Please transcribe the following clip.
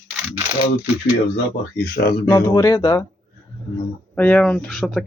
Сразу почуяв запах і сразу бігом. На дворі, да. Ну. А я вам що таке.